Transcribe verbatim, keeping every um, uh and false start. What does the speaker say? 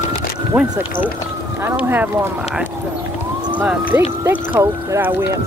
winter coat. I don't have on my, my big thick coat that I wear.